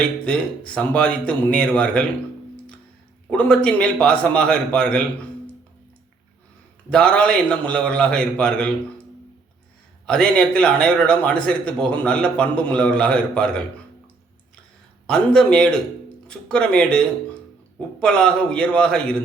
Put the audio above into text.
உழைத்து சம்பாதித்து முன்னேறுவார்கள். குடும்பத்தின் மேல் பாசமாக இருப்பார்கள். தாராள எண்ணம் உள்ளவர்களாக இருப்பார்கள். அதே நேரத்தில் அனைவரிடம் அனுசரித்து போகும் நல்ல பண்பும் உள்ளவர்களாக இருப்பார்கள். அந்த மேடு சுக்கிரமேடு உப்பலாக உயர்வாக.